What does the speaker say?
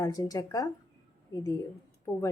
దాల్చిన చెక్క, ఇది పువ్వు.